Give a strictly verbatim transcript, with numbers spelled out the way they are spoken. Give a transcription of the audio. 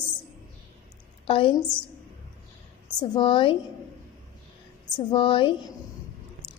Eins, zwei, zwei.